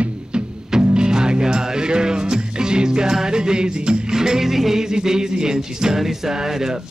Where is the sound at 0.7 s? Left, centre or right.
Centre.